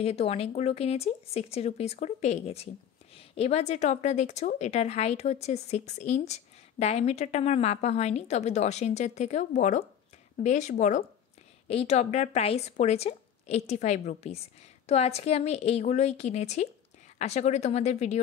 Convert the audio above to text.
যেহেতু অনেকগুলো কিনেছি 60 রুপিস করে পেয়ে গেছি। এবার যে টপটা দেখছো এটার হাইট হচ্ছে 6 ইঞ্চ, ডায়ামিটারটা আমার মাপা হয়নি, তবে 10 ইঞ্চের থেকেও বড়, বেশ বড়। এই টপটার প্রাইস পড়েছে 85 রুপিস। তো আজকে আমি এইগুলোই কিনেছি। আশা করি তোমাদের ভিডিও।